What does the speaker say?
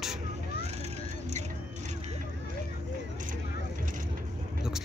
Looks.